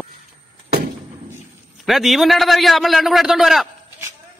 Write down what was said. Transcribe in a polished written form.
ദീപുന്റെ അവിടെ നമ്മൾ രണ്ടും കൂടെ എടുത്തോണ്ട് വരാം.